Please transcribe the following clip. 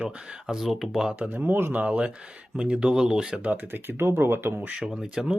Азоту багато не можна, але мені довелося дати такі добрива, тому що вони тягнули.